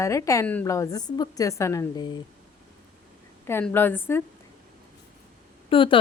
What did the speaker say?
10 blouses book చేశానండి. 10 blouses 2.